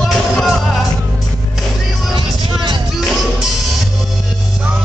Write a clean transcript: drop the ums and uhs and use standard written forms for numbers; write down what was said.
See what you're trying to do.